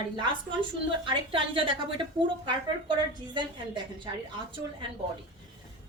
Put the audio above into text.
Last one সুন্দর আরেকটা আলিজা দেখাবো। এটা পুরো কাটওয়ার্ক করার ডিজাইন। অ্যান্ড দেখেন শাড়ির আঁচল অ্যান্ড বডি।